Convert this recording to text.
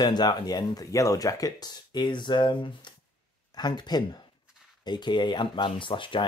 Turns out in the end that Yellowjacket is Hank Pym, aka Ant-Man slash Giant.